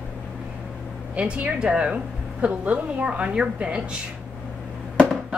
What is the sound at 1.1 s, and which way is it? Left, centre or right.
A woman's voice, centre.